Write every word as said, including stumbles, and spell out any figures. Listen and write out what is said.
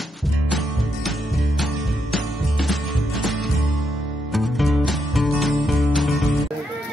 (no speech)